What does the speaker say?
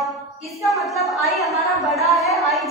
इसका मतलब आई हमारा बड़ा है आई।